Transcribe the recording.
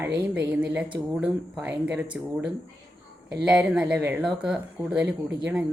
മഴയും പെയ്യുന്നില്ല, ചൂടും ഭയങ്കര ചൂടും. എല്ലാവരും നല്ല വെള്ളമൊക്കെ കൂടുതൽ കുടിക്കണം.